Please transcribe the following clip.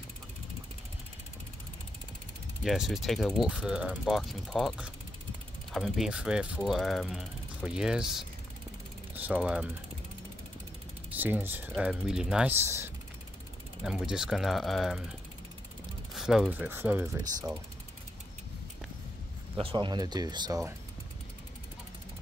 Yeah, so we're taking a walk through Barking Park. Haven't been through here for years. So seems really nice, and we're just gonna flow with it. So that's what I'm gonna do. So.